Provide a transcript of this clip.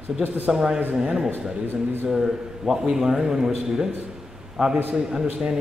So just to summarize in animal studies, and these are what we learn when we're students, obviously understanding.